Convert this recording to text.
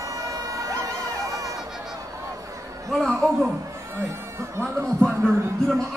Voila, Ogo. Right. While them find the rhythm, give them a